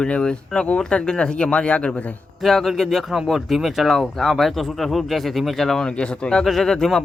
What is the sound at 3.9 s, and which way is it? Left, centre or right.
Speech, centre.